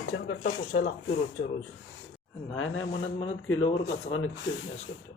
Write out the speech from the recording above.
Kitchen कट्टा पुसायला लागतो रोजच्या रोज. नाही नाही म्हणत म्हणत किलोवर कचरा निघतोच गॅस कट्ट्यावर.